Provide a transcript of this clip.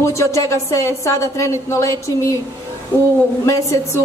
Od čega se sada trenutno lečim i u mesecu.